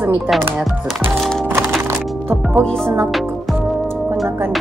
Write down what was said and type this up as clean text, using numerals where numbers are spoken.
みたいなやつ。トッポギスナック。こんな感じ。